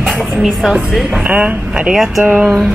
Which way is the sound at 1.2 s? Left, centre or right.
Right.